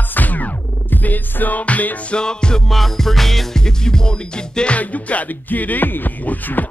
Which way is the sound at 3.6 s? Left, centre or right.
Centre.